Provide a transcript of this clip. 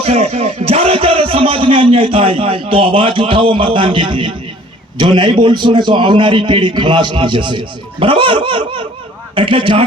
છે. જ્યારે જ્યારે સમાજને અન્યાય થાય તો અવાજ ઉઠાવો મર્દાનગીથી. જો નહીં બોલશું ને તો આવનારી પેઢી ખલાસ થઈ જશે, બરાબર? એટલે.